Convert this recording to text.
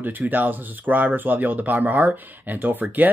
To 2,000 subscribers. Love you all with the bottom of my heart. And don't forget,